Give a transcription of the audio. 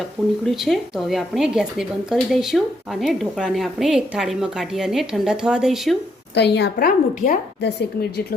ચપ્પુ નીકળ્યું છે. તો હવે આપણે ગેસને બંધ કરી દઈશું અને ઢોકળાને આપણે એક થાળીમાં કાઢી અને ઠંડા થવા દઈશું. તો અહીંયા આપણા મુઠિયા 10એક મિનિટ જેટલો.